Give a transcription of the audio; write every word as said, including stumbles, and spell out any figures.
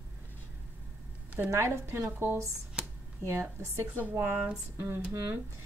The Knight of Pentacles. Yep. The Six of Wands. Mm-hmm.